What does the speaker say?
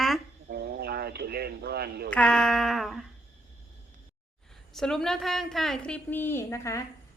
เจริญพรลูก ค่ะ สรุปแนวทางท้ายคลิปนี้นะคะ